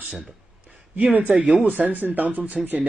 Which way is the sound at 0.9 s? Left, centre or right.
Right.